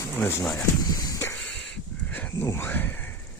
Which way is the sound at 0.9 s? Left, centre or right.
Left.